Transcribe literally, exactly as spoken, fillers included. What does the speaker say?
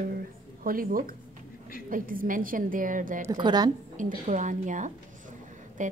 Holy book, it is mentioned there that The Quran? Uh, in the Quran, yeah, that.